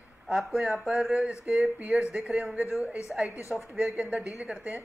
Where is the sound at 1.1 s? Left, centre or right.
Centre.